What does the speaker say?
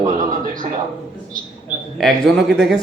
পর্যন্ত দেখছি না। একজনও কি দেখেছেন?